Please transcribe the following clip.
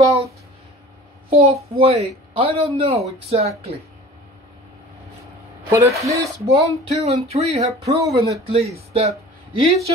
About fourth way, I don't know exactly. But at least 1, 2, and 3 have proven at least that each